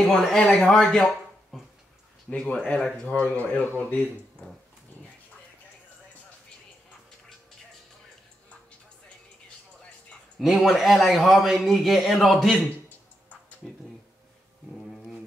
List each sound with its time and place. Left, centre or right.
0.0 s speech: centre
3.1 s speech: left
10.4 s a man's voice: centre